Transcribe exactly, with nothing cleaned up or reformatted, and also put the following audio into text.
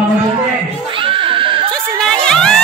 So, sinaya!